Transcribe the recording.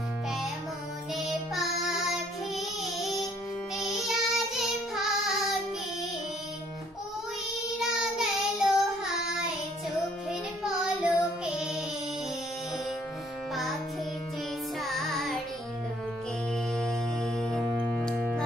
কেমনে পাখি দিয়া যে ফাঁকি, উইরা গেল হায় চোখের পলকে, পাখিটি ছাড়িল কে?